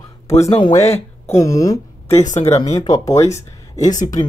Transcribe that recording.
Pois não é comum ter sangramento após esse primeiro.